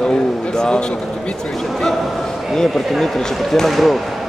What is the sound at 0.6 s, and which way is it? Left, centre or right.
Speech, centre.